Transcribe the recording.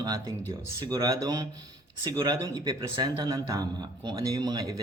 Ating Diyos. Siguradong, siguradong ipepresenta ng tama kung ano yung mga